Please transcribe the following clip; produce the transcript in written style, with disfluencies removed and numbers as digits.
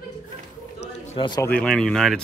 So that's all the Atlanta United.